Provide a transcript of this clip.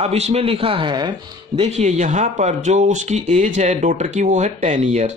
अब इसमें लिखा है, देखिए यहाँ पर जो उसकी एज है डॉटर की वो है 10 ईयर।